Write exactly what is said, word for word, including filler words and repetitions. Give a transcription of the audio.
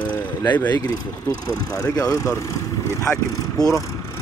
اللعيب هيجري في خطوط متعرجه ويقدر يتحكم في الكورة.